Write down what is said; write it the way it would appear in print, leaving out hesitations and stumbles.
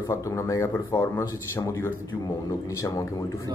Fatto una mega performance e ci siamo divertiti un mondo, quindi siamo anche molto felici.